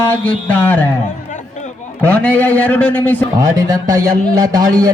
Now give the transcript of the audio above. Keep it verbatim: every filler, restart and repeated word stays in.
ಆಗಿದ್ದಾರೆ. ಕೊನೆಯ ಎರಡು ನಿಮಿಷ ಆಡಿದಂತ ಎಲ್ಲ ದಾಳಿಯ.